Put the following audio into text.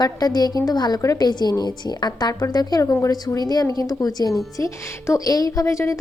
দিয়ে কিন্তু ভালো করে পেঁচিয়ে নিয়েছি। আর তারপর দেখো এরকম করে ছুরি দিয়ে আমি কিন্তু কুচিয়ে নিচ্ছি। তো এইভাবে যদি